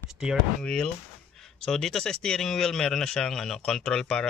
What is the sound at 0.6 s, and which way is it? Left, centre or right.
Speech, centre.